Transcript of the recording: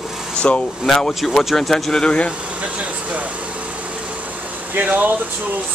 So now what's your intention to do here? Intention is to get all the tools.